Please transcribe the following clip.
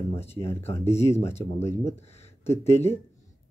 ما چھِ یا کانٛہہ ڈِزیٖز ما چھِ یِمَن لٔجمٕژ، تہٕ تیٚلہِ۔